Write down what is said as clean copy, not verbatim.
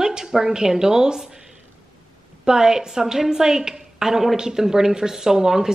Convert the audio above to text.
Like to burn candles, but sometimes like I don't want to keep them burning for so long because